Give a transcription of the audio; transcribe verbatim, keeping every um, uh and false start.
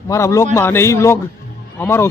મારા બ્લોગમાં. અને એ બ્લોગ અમારો.